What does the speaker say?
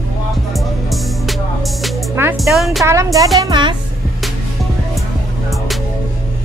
Mas, daun salam nggak ada ya, Mas?